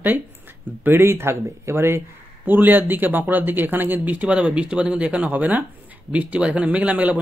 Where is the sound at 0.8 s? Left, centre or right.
Right.